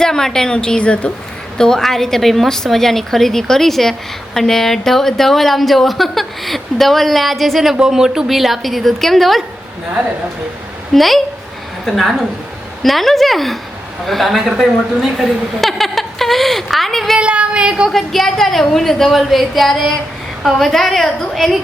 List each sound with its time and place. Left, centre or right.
0.0 s a woman's voice: centre
1.5 s a woman's voice: centre
7.8 s a woman's voice: centre
10.9 s a woman's voice: centre
17.2 s child singing: right
17.9 s a woman's voice: centre